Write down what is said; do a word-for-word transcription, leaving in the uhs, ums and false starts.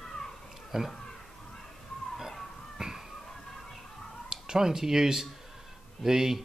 And trying to use the